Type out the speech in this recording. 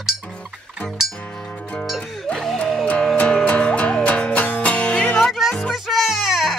I nagle słyszę!